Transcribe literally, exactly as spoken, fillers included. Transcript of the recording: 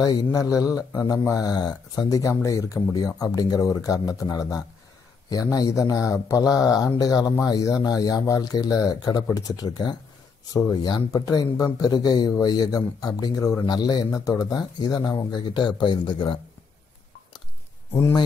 இன்னல்கள் நம்ம சந்திக்காமலே இருக்க முடியும் அப்படிங்கிற ஒரு காரணத்தினால தான். ஏன்னா இதை நான் பல ஆண்டு காலமாக இதை நான் என் வாழ்க்கையில் கடைப்பிடிச்சிட்ருக்கேன். ஸோ யான் பெற்ற இன்பம் பெருக வையகம் அப்படிங்கிற ஒரு நல்ல எண்ணத்தோடு தான் இதை நான் உங்ககிட்ட பகிர்ந்துக்கிறேன். உண்மை.